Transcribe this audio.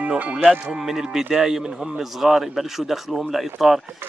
أولادهم من البداية من هم صغار يبلشوا يدخلوهم لإطار.